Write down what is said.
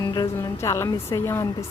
రోజుల నుంచి చాలా మిస్ అయ్యాం అనిపిస్తుంది.